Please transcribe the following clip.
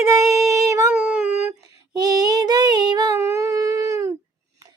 దైవం, ఈ దైవం.